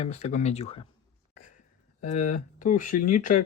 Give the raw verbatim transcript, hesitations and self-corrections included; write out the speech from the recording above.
Z tego miedziuchę. E, tu silniczek.